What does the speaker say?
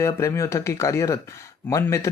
પ્રેમીઓ થકી કાર્યરત મનમૈત્રી.